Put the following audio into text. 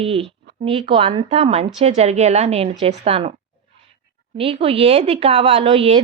నీకు అంతా మంచే జరిగేలా నేను చేస్తాను. నీకు ఏది కావాలో ఏది.